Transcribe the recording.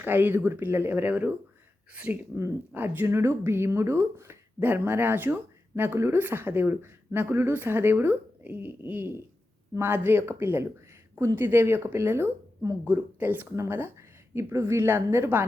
ఐదుగురు పిల్లలు ఎవరెవరు? అర్జునుడు, భీముడు, ధర్మరాజు, నకులుడు, సహదేవుడు. నకులుడు, సహదేవుడు ఈ మాద్రి యొక్క పిల్లలు. కుంతీదేవి యొక్క పిల్లలు ముగ్గురు తెలుసుకున్నాం కదా. ఇప్పుడు వీళ్ళందరూ బాగానే.